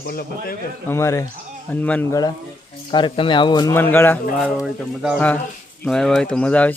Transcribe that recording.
અમારે હનુમાન ગળા. કારક તમે આવો હનુમાન ગળા. હોય તો મજા. હા, નો આવ્યો હોય તો મજા આવે.